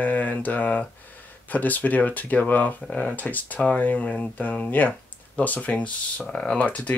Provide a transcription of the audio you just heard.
And put this video together. It takes time, and yeah, lots of things I like to do.